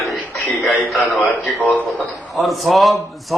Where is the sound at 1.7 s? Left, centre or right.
Left.